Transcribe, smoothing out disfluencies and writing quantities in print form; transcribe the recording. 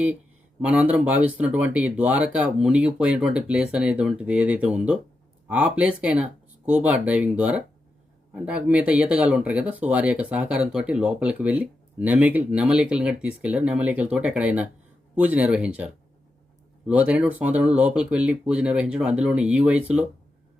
మనమందరం భావిస్తున్నటువంటి ద్వారక మునిగిపోయినటువంటి ప్లేస్ అనేటువంటిది ఏదైతే ఉందో ఆ ప్లేస్కైనా స్కూబా డైవింగ్ ద్వారా, అంటే మిగతా ఈతగాళ్ళు ఉంటారు కదా, సో వారి యొక్క సహకారంతో లోపలికి వెళ్ళి నెమలికలను కూడా తీసుకెళ్లారు. నెమలికలతోటి అక్కడైనా పూజ నిర్వహించారు. లోతైనటువంటి సముద్రంలో లోపలికి వెళ్ళి పూజ నిర్వహించడం, అందులోని ఈ వయసులో.